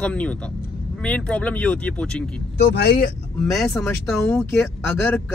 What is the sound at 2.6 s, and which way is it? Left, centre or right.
Speech, left.